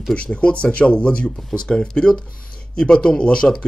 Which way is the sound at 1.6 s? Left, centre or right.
Left.